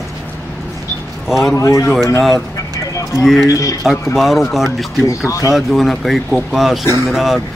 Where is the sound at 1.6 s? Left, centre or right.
Left.